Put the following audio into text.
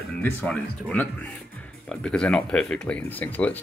And this one is doing it, but because they're not perfectly in sync. So let's